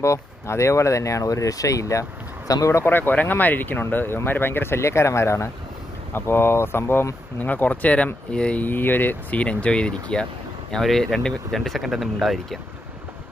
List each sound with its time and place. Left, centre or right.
0.0 s speech: left
2.7 s speech: left
7.3 s speech: left
8.6 s speech: left
9.4 s speech: centre
10.7 s speech: centre